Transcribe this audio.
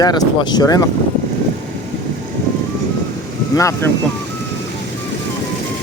Через площу Ринок. В напрямку.